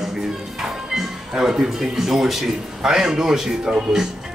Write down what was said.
Business. That way people think you doing shit. I am doing shit though, but.